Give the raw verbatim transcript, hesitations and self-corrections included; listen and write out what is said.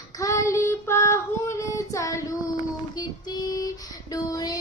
खाली पाहून चालू किती डोळे.